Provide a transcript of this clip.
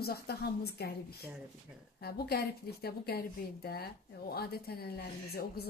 Uzaqda hamımız qəribik. Qəribik, hə. Hə, bu qəriblikdə, bu qərib eldə o adət-ənənələrimizi, o qızıl.